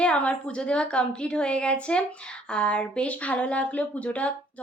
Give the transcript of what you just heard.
আমার পুজো দেওয়া কমপ্লিট হয়ে গেছে, আর বেশ ভালো লাগলো পুজোটা।